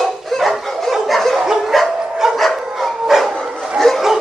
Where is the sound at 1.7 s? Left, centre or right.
Centre.